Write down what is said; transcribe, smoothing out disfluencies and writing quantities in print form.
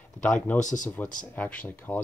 The diagnosis of what's actually causing